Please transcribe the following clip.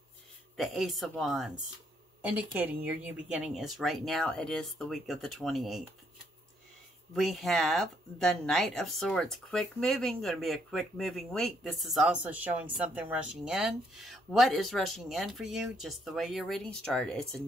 The Ace of Wands, indicating your new beginning is right now. It is the week of the 28th. We have the Knight of Swords, quick moving, going to be a quick moving week. This is also showing something rushing in. What is rushing in for you? Just the way your reading started. It's a